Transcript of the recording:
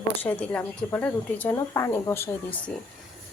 বসাই দিলাম, কি বলে রুটির জন্য পানি বসাই দিছি।